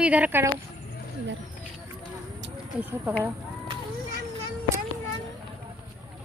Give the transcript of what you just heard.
इधर करो, इधर ऐसे पकड़ो।